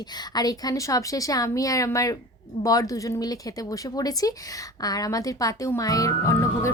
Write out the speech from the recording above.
আর এখানে সবশেষে আমি আর আমার বর দুজন মিলে খেতে বসে পড়েছি। আর আমাদের পাতেও মায়ের অন্নভোগের।